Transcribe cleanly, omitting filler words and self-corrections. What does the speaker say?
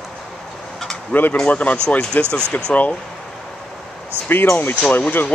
Really been working on Troy's distance control. Speed only, Troy. We're just